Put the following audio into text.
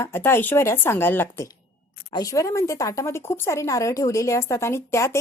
आता ऐश्वर्या सांगायला लागते. ऐश्वर्या म्हणते, ताटामध्ये खूप सारे नारळ ठेवलेले असतात आणि त्यात.